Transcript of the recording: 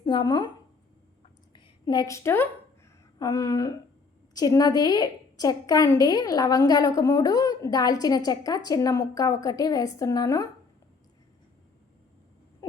Next చిన్నది చెక్క అండి, లవంగాలు ఒక 3, దాల్చిన చెక్క చిన్న ముక్క ఒకటి వేస్తున్నాను.